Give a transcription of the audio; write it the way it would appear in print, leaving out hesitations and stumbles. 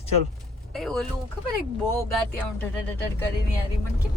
ચલો. એ ઓલું ખબર, એક બહુ ગાતી આમ ઢટડ ઢટડ કરીને યાર, ઈ મને કેમ.